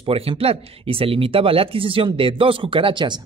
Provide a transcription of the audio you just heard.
por ejemplar y se limitaba la adquisición de 2 cucarachas.